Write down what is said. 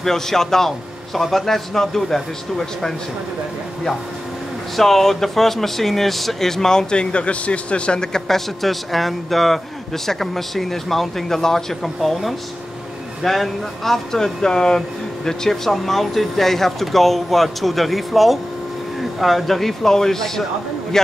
Will shut down. So, but let's not do that, it's too expensive. Not do that, yeah. Yeah. So the first machine is mounting the resistors and the capacitors, and the second machine is mounting the larger components. Then after the chips are mounted, they have to go to the reflow. The reflow is like an oven? Yeah.